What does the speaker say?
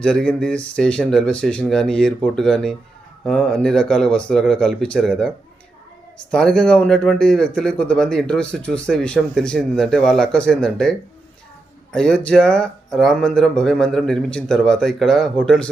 జరిగింది. Station, railway station కానీ, airport కానీ, అన్ని రకాల వస్తువులు అక్కడ కల్పించారు కదా. స్థానికంగా ఉన్నటువంటి వ్యక్తులు కొంతమంది ఇంటర్వ్యూస్ చూస్తే విషయం తెలిసింది ఏంటంటే, వాళ్ళ అక్కసు ఏంటంటే, అయోధ్య రామ మందిరం భవ్య మందిరం నిర్మించిన తర్వాత ఇక్కడ హోటల్స్.